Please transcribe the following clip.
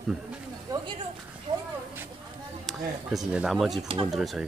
그래서 이제 나머지 부분들을 저희가.